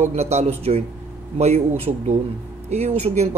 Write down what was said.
Na talus joint, may usog doon. Iusog yan.